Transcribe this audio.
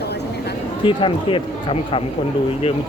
ที่ท่านเทศน์ขำๆคนดูเยอะ